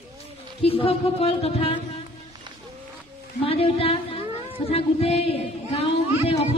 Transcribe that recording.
শিক্ষকসকল তথা মা দেউতা তথা গোটেই গাঁও, গোটেই অসম।